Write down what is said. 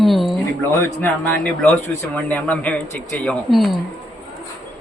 ఇది బ్లౌజ్ వచ్చింది అన్న, అన్ని బ్లౌజ్ చూసివ్వండి అన్న, మేమేం చెక్ చెయ్యము.